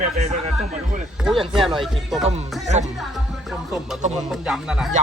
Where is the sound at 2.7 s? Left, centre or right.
Right.